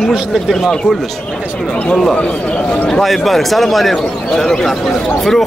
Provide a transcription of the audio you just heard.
موجد لك ديك النهار كلش والله. الله يبارك. السلام عليكم. فروخ.